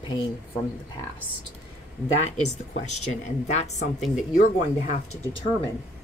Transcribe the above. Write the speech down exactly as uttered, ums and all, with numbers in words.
Pain from the past? That is the question, and that's something that you're going to have to determine.